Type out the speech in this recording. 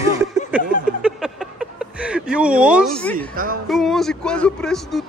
E o 11, o 11 quase o preço do